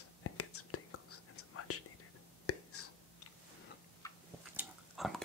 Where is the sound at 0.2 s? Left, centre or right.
Left.